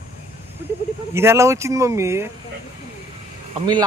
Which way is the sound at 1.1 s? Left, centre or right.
Centre.